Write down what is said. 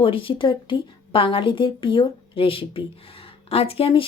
পরিচিত একটি বাঙালিদের প্রিয় রেসিপি। আজকে আমি